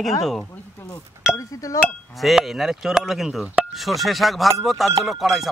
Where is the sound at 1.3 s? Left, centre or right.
Left.